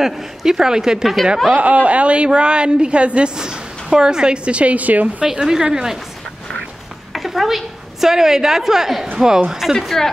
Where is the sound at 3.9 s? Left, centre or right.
Centre; by 5.2 s right.